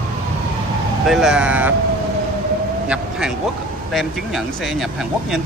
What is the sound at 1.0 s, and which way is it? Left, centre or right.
Speech, centre.